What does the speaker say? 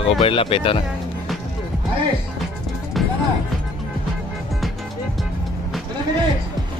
Overlap ito na.